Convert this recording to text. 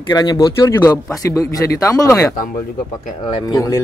Kiranya bocor juga pasti bisa ditambal Bang ya. Tambal juga pakai lem yang lilin.